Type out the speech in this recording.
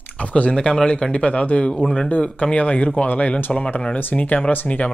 Of course இந்த கேமராலையும் கண்டிப்பாக ஏதாவது ஒன்று ரெண்டு கம்மியாக தான் இருக்கும், அதெல்லாம் இல்லைன்னு சொல்ல மாட்டேன் நான். Cine camera